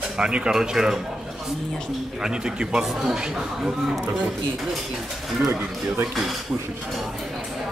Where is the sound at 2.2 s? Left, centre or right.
Centre.